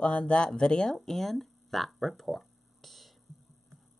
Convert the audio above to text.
On that video and that report.